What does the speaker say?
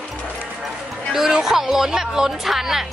ดูของล้นแบบล้นชั้นอะ